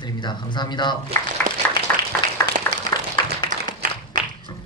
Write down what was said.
드립니다. 감사합니다.